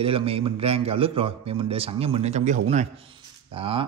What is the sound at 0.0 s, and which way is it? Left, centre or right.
A man's voice, centre.